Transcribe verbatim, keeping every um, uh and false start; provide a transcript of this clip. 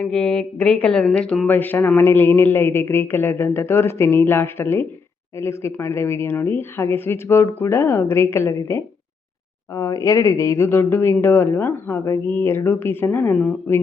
ನನಗೆ grey colour ಅಂದರೆ ತುಂಬ ಇಷ್ಟ. ನಮ್ಮ ಮನೇಲಿ ಏನೆಲ್ಲ ಇದೆ ಗ್ರೇ ಕಲರ್ದು ಅಂತ ತೋರಿಸ್ತೀನಿ ಲಾಸ್ಟಲ್ಲಿ, ಎಲ್ಲಿ ಸ್ಕಿಪ್ ಮಾಡದೆ ವೀಡಿಯೋ ನೋಡಿ. ಹಾಗೆ ಸ್ವಿಚ್ ಬೋರ್ಡ್ ಕೂಡ ಗ್ರೇ ಕಲರ್ ಇದೆ, ಎರಡಿದೆ. ಇದು ದೊಡ್ಡ ವಿಂಡೋ ಅಲ್ವಾ, ಹಾಗಾಗಿ ಎರಡೂ ಪೀಸನ್ನು ನಾನು ವಿಂಡೋ.